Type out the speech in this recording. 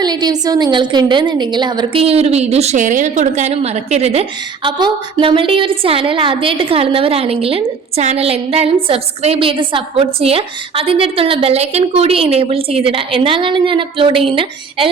റിലേറ്റീവ്സോ നിങ്ങൾക്ക് ഉണ്ടെന്നുണ്ടെങ്കിൽ അവർക്ക് ഈ ഒരു വീഡിയോ ഷെയർ ചെയ്ത് കൊടുക്കാനും മറക്കരുത്. അപ്പോൾ നമ്മളുടെ ഈ ഒരു ചാനൽ ആദ്യമായിട്ട് കാണുന്നവരാണെങ്കിൽ ചാനൽ എന്തായാലും സബ്സ്ക്രൈബ് ചെയ്ത് സപ്പോർട്ട് ചെയ്യുക. അതിന്റെ അടുത്തുള്ള ബെല്ലൈക്കൺ കൂടി എനേബിൾ ചെയ്തിടുക. എന്നാലാണ് ഞാൻ അപ്ലോഡ് ചെയ്യുന്ന